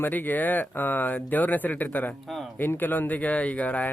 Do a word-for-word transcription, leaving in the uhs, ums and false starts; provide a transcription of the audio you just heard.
ಮರಿಗೆ ದೇವ್ರನ ಹೆಸರು ಇಟ್ಟಿರ್ತಾರ. ಇನ್ ಕೆಲವೊಂದಿಗೆ ಈಗ ರಾಯ.